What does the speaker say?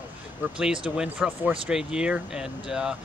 We're pleased to win for a fourth straight year, and